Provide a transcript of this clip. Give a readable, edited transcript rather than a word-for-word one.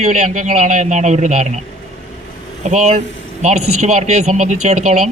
അംഗങ്ങളാണ് എന്നാണ് അവരുടെ ധാരണ. അപ്പോൾ മാർക്സിസ്റ്റ് പാർട്ടിയെ സംബന്ധിച്ചിടത്തോളം.